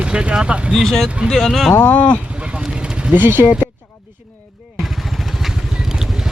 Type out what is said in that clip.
17 ata. 17, hindi ano yan? Ah, 17 tsaka 19.